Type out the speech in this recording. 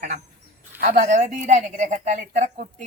ആ ഭഗവതിയുടെ അനുഗ്രഹത്താൽ ഇത്ര കുട്ടി.